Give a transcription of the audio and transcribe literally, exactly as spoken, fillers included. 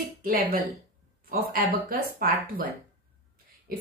Level of abacus part one. If